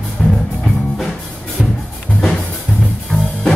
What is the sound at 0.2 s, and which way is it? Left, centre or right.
Music, centre.